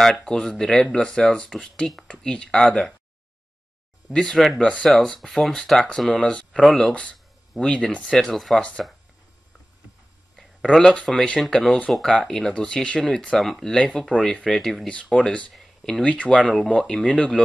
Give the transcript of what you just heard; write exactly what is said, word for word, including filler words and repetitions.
Causes the red blood cells to stick to each other. These red blood cells form stacks known as rouleaux, which then settle faster. Rouleaux formation can also occur in association with some lymphoproliferative disorders in which one or more immunoglobulin